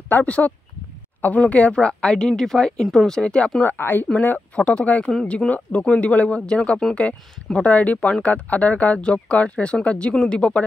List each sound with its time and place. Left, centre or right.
0.1 s a woman's voice: centre
3.6 s a woman's voice: left